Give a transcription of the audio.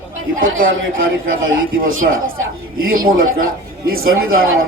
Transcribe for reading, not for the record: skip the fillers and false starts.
26ನೇ ತಾರೀಕಾದ ಈ ದಿವಸ ಈ ಮೂಲಕ ಈ ಸಂವಿಧಾನವನ್ನು.